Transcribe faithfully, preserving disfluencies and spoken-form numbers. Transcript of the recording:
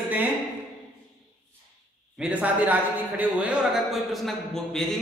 सकते हैं मेरे साथी राजीव जी खड़े हुए हैं और अगर कोई प्रश्न भेजेंगे।